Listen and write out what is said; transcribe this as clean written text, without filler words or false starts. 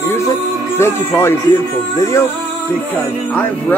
Music. Thank you for all your beautiful videos, because I'm forever.